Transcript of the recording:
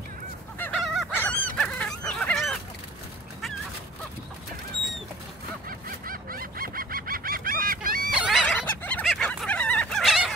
(no speech)